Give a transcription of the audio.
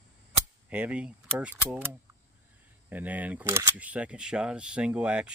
Heavy first pull, and then of course your second shot is single action.